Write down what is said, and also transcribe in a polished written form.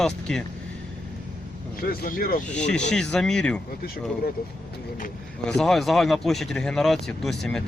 Участки 6 замеров. 6 замірів. На 1000 квадратов замер. Загальна площадь регенерації до 7.